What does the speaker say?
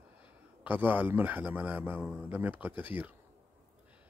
قضاء على المرحلة، ما لم يبقى كثير.